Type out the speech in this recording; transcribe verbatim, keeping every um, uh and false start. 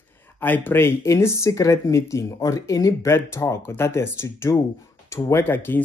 I pray any secret meeting or any bad talk that has to do to work against.